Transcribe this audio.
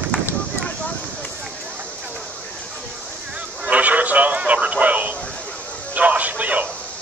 The shortstop, number 12, Josh Leo.